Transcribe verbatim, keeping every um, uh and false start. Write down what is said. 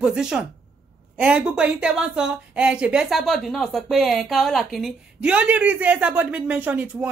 Position. Ẹ gbogbo ẹ̀yin tẹ́ wá ń sọ ẹ ṣèbí Esabod náà sọ pé ẹ Kaola kínní. The only reason Esabod made mention it.